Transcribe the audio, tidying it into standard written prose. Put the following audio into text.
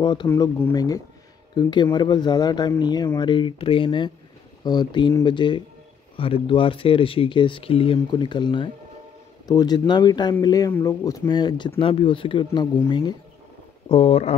बहुत हम लोग घूमेंगे क्योंकि हमारे पास ज़्यादा टाइम नहीं है। हमारी ट्रेन है 3 बजे हरिद्वार से ऋषिकेश के लिए हमको निकलना है। तो जितना भी टाइम मिले हम लोग उसमें जितना भी हो सके उतना घूमेंगे। और।